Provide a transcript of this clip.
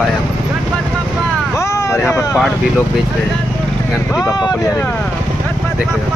यहाँ पर। और यहाँ पर पाट भी लोग बेच रहे हैं गणपति बापा को ले जाने के लिए। देखो यहाँ।